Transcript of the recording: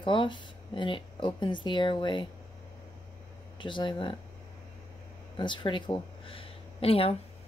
Off, and it opens the airway just like that. That's pretty cool. Anyhow.